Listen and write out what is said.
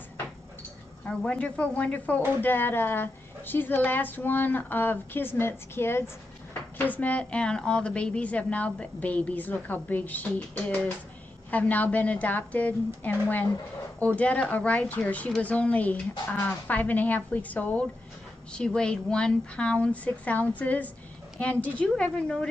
Our wonderful, wonderful Odetta. She's the last one of Kismet's kids. Kismet and all the babies have now, babies, look how big she is, have now been adopted. And when Odetta arrived here, she was only 5.5 weeks old. She weighed 1 pound, 6 ounces. And did you ever notice?